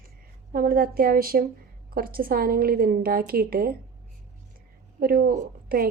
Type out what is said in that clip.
നമ്മളിത് അത്യാവശ്യം കുറച്ച് സാധനങ്ങൾ ഇത് ഉണ്ടാക്കിയിട്ട് ഒരു.